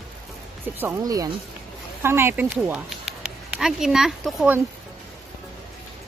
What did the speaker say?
12 เหรียญ ข้างในเป็นถั่ว น่ากินนะทุกคน